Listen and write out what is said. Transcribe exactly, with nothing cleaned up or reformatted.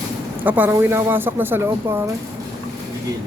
Ah, parang winawasak na sa loob, pare. Gigil.